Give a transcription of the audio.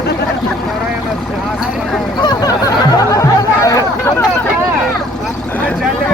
என்னடா என்ன.